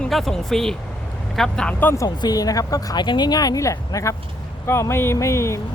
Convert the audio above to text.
ก็ส่งฟรีนะครับ3ต้นส่งฟรีนะครับ ก็ขายกันง่าย ๆ นี่แหละนะครับ ก็ไม่